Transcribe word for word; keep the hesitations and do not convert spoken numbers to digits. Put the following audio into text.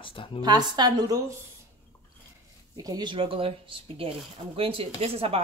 Pasta noodles. Pasta noodles. You can use regular spaghetti. I'm going to, this is about